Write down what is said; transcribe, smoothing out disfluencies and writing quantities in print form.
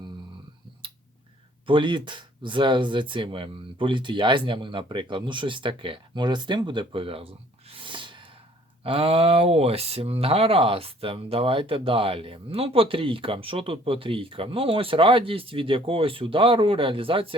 Політ за цими політв'язнями, наприклад. Ну, щось таке. Може, з тим буде пов'язано? А, ось, гаразд, давайте далі. Ну, по трійкам. Що тут по трійкам? Ну, ось радість від якогось удару, реалізація.